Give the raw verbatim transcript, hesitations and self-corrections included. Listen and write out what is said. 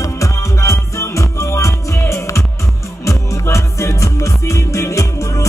Tangazo muko wanje, munkwase tumusime ni.